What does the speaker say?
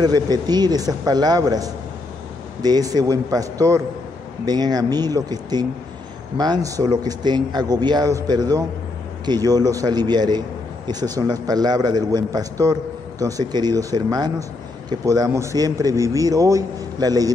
Repetir esas palabras de ese buen pastor: vengan a mí los que estén mansos, los que estén agobiados, perdón, que yo los aliviaré. Esas son las palabras del buen pastor. Entonces, queridos hermanos, que podamos siempre vivir hoy la alegría.